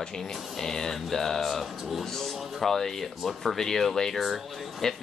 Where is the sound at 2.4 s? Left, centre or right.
Centre.